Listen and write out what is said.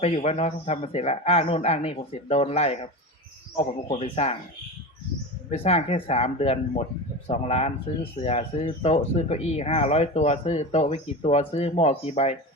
ไปอยู่วัดน้อยผมทำมาเสร็จแล้วอ้างโน่นอ้างนี่ผมเสร็จโดนไล่ครับ เพราะผมเป็นคนไปสร้าง ไปสร้างแค่3 เดือนหมด2 ล้าน ซื้อเสื่อซื้อโต๊ะซื้อเก้าอี้500ตัว ซื้อโต๊ะไปกี่ตัว ซื้อหม้อกี่ใบ